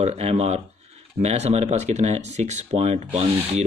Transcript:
MR। Mass हमारे पास कितना है 6.10।